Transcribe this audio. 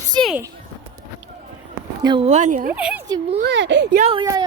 씨. 야, 뭐하냐? 씨 뭐해? 야, 야, 야.